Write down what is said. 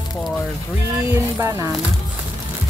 For green banana.